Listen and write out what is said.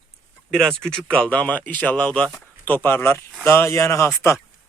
Biraz küçük kaldı ama inşallah o da toparlar. Daha yani hasta.